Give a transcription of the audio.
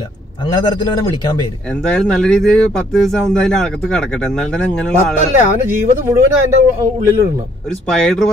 അങ്ങനെ തരത്തിൽ അവനെ വിളിക്കണം പേര്. എന്തായാലും നല്ല രീതിയിൽ 10 ദിവസം എന്തായാലും അകത്ത് കിടക്കട്ടെ. എന്നാലും തന്നെ ഇങ്ങനെയുള്ള ആളുകൾ അവന്റെ ജീവിതം മുഴുവനും അതിന്റെ ഉള്ളിലിടണം. ഒരു സ്പൈഡർ.